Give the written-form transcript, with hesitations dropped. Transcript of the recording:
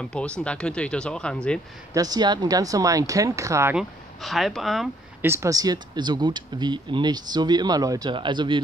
Posten, da könnt ihr euch das auch ansehen. Das hier hat einen ganz normalen Kennkragen, Halbarm, es passiert so gut wie nichts, so wie immer, Leute. Also wir